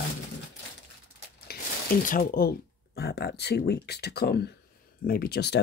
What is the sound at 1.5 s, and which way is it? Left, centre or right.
Speech, left.